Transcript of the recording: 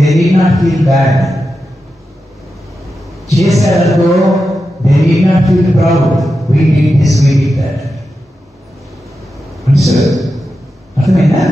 They need not feel bad. చేశారనుకో, they need not feel proud. We did this, we did that. అర్థమైందా?